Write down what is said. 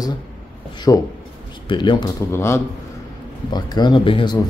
Show. Espelhão para todo lado. Bacana, bem resolvido.